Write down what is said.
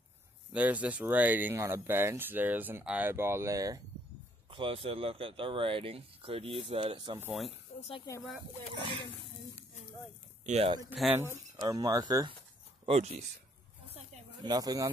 There's this writing on a bench. There's an eyeball there. Closer look at the writing. Could use that at some point. Looks like they wrote it in pen and like Yeah, pen or marker. Oh, jeez. Looks like they wrote Nothing on.